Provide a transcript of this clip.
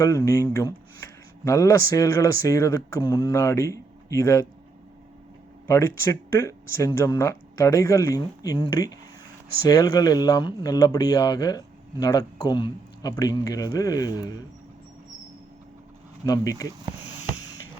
நீங்கும். நல்ல செயல்களை செய்கிறதுக்கு முன்னாடி இதை படிச்சுட்டு செஞ்சோம்னா தடைகள் இன்றி செயல்கள் எல்லாம் நல்லபடியாக நடக்கும் அப்படிங்கிறது நம்பிக்கை.